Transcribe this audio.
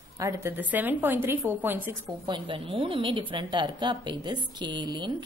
அடுத்தது 7.3, 4.6, 4.1 மூணுமே டிஃப்ரெண்ட்டாக இருக்குது. அப்போ இது ஸ்கேலின்.